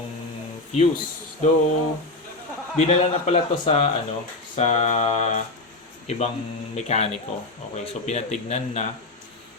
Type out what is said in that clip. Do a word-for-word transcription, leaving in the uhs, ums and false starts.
Fuse. Though, dinala na pala to sa ano, sa ibang mekaniko. Okay, so pinatignan na.